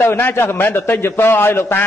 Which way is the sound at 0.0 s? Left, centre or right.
Left.